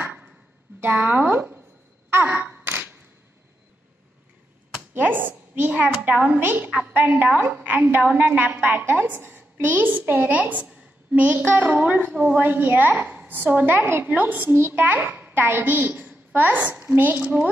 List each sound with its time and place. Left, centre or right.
0.7 s speech: right
2.0 s sigh: right
2.6 s a sound: right
4.9 s a woman's voice: right
14.0 s a woman's voice: right